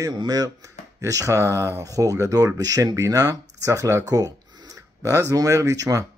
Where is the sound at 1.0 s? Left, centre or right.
Right.